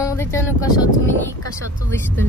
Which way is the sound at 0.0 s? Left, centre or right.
Centre.